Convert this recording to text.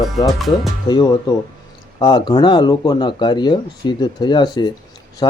પ્રાપ્ત થયો હતો. આ ઘણા લોકોના કાર્ય સિદ્ધ થયા છે.